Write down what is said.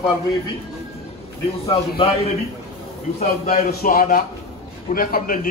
Fall mu ngi fi di ustaasu daayira bi, di ustaasu daayira Suada. Ku ne xam nañ ni.